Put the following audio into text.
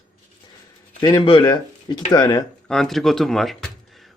Benim böyle iki tane antrikotum var.